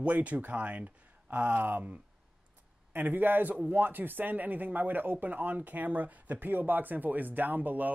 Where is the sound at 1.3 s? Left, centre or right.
Right.